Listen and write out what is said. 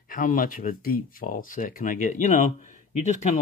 How much of a deep falsette can I get? You know, you just kind of